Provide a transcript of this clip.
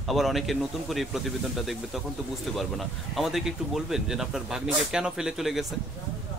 আবার অনেকে নতুন করে এই প্রতিবেদনটা দেখবে, তখন তো বুঝতে পারবে না। আমাদেরকে একটু বলবেন যে আপনার ভাগ্নিকে কেন ফেলে চলে গেছে?